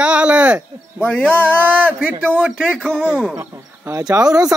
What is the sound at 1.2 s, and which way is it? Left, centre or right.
Speech, centre.